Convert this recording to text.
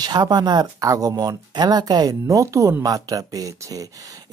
শাবানার আগমন এলাকায় নতুন মাত্রা পেয়েছে।